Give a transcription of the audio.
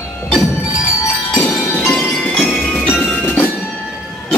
(no speech)